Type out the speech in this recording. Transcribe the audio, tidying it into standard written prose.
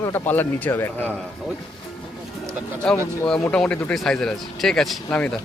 ওটা পাল্লার নিচে হবে একটা। হ্যাঁ, ওই তাও মোটামুটি দুটোই সাইজের আছে। ঠিক আছে, নামিয়ে দাও।